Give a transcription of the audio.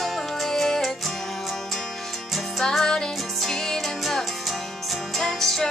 It down. The fighting is feeding the flames, so let your